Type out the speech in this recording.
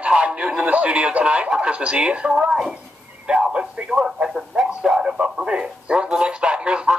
Todd Newton in the studio tonight for Christmas Eve. Right. Now let's take a look at the next item up for bid. Here's the first.